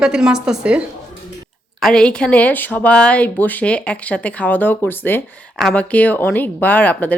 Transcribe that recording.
পাতিল মাছতাছে। আর এইখানে সবাই বসে একসাথে খাওয়া দাওয়া করছে। আমাকে অনেকবার আপনাদের।